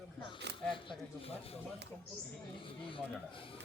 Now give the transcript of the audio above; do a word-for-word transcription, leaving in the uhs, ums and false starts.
এক টাকা কেউ পায়। এই মজাটা।